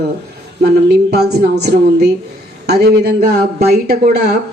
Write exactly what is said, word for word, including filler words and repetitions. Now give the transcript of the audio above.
మనం నింపాల్సిన అవసరం ఉంది. అదేవిధంగా బయట కూడా.